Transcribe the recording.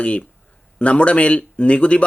നമ്മുടെ മേൽ നികുതി.